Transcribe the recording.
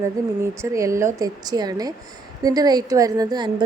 Miniature yellow തെച്ചിയാണ്. ഇതിന്റെ rate വരുന്നത് 50.